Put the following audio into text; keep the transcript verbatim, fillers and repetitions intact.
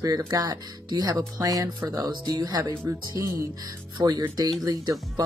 Spirit of God? Do you have a plan for those? Do you have a routine for your daily devotion?